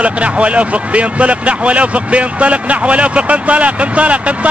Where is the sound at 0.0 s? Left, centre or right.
Right.